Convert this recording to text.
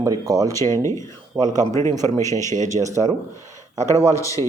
నెంబర్కి కాల్ చేయండి. వాళ్ళు complete information share చేస్తారు. అక్కడ వాళ్ళు.